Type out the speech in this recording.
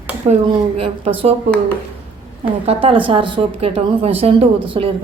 இப்போ இவங்க இப்போ சோப்பு கத்தாழை சாறு சோப்பு கேட்டவங்க கொஞ்சம் செண்டு ஊற்ற சொல்லியிருக்காங்க.